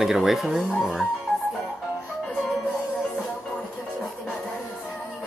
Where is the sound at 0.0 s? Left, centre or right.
Centre.